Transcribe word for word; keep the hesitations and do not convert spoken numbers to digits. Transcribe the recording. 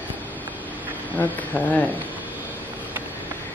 Okay.